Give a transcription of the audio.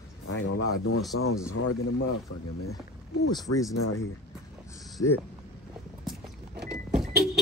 I ain't gonna lie, doing songs is hard than a motherfucker, man. Ooh, it's freezing out here. Shit.